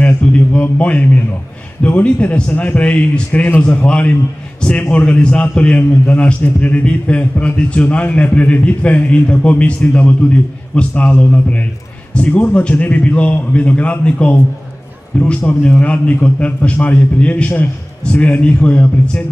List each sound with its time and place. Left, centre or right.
0.2 s a man's voice: centre